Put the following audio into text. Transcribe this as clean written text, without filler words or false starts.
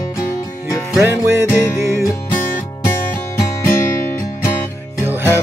Your friend with you. You'll have.